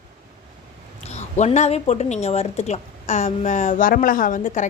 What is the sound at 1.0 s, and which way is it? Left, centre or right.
A woman's voice, left.